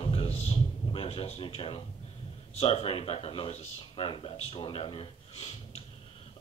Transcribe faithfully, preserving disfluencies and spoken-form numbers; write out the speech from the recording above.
Because we have a new channel. Sorry for any background noises. We're having a bad storm down here.